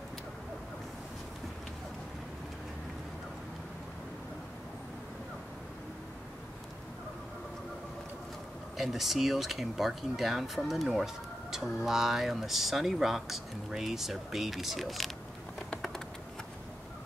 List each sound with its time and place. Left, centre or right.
8.7 s speech: centre
15.7 s typing: centre